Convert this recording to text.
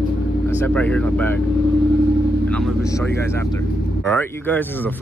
Except right here in the back. And I'm gonna show you guys after. All right, you guys, this is the